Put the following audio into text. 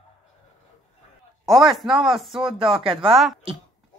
Ovo je Snowball Sudoka 2 i.